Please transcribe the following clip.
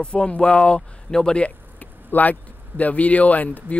Perform well, nobody liked the video and view.